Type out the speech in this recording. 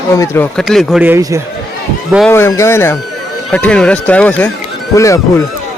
ઓ મિત્રો, કેટલી ઘોડી આવી છે. બહુ એમ કહેવાય ને, આમ કઠિન રસ્તો આવ્યો છે, ફૂલે ફૂલ.